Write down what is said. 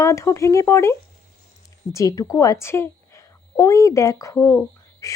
বাঁধও ভেঙে পড়ে। যেটুকু আছে ওই দেখো।